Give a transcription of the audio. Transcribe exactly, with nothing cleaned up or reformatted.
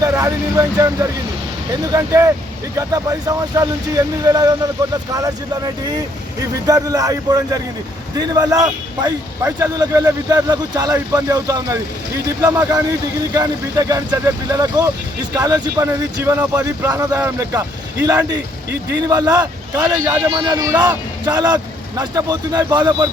Rally నిర్వహించడం జరిగింది. ఎందుకంటే ఈ గత పది సంవత్సరాల నుంచి ఎనిమిది వేల ఐదు వందల కోట్ల స్కాలర్షిప్లు అనేటివి ఈ విద్యార్థులు ఆగిపోవడం జరిగింది. దీనివల్ల పై పై చదువులకు వెళ్ళే విద్యార్థులకు చాలా ఇబ్బంది అవుతా ఉన్నది. ఈ డిప్లొమా కానీ, డిగ్రీ కానీ, బీటెక్ కానీ చదివే పిల్లలకు ఈ స్కాలర్షిప్ అనేది జీవనోపాధి, ప్రాణాధారం లెక్క. ఇలాంటి ఈ దీనివల్ల కాలేజ్ యాజమాన్యాలు కూడా చాలా నష్టపోతున్నాయి, బాధపడుతున్నాయి.